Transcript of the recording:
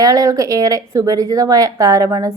മലയാളികൾക്ക് ഏറെ സുപരിചിതമായ താരമാണ്.